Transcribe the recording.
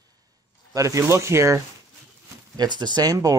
But if you look here, it's the same board.